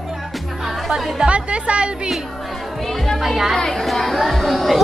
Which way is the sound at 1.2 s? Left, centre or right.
Right.